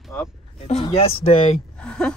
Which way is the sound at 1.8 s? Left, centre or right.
Centre.